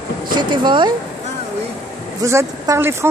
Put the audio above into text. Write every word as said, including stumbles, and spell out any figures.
C'était vrai? Ah oui. Vous êtes parlé français?